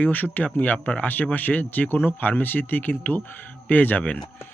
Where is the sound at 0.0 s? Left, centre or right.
Left.